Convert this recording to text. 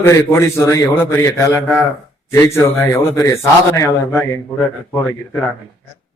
பெரிய கோடீஸ்வரன், எவ்வளவு பெரிய டேலண்டா ஜெயிச்சவங்க, எவ்வளவு பெரிய சாதனையாளர் தான் என் கூட நட்போட இருக்கிறாங்க.